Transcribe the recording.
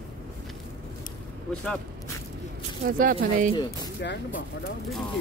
What's up? What's up, honey? Sáng nó bỏ ở đó biết cái gì.